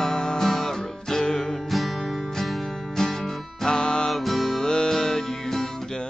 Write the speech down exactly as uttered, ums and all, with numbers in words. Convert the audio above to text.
Of Nurn. I will let you down.